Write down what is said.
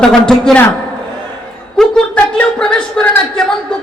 তখন ঠিক কিনা? কুকুর থাকলেও প্রবেশ করে না। কেমন?